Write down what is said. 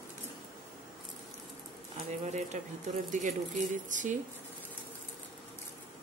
আর এবারে এটা ভিতরের দিকে ঢুকিয়ে দিচ্ছি।